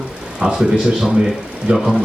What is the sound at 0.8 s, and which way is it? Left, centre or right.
Speech, centre.